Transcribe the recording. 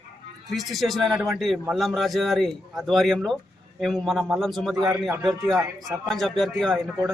క్రీస్తు శేషులైనటువంటి మల్లం రాజు గారి ఆధ్వర్యంలో మేము మన మల్లం సుమతి గారిని అభ్యర్థిగా, సర్పంచ్ అభ్యర్థిగా ఎన్నుకోవడం.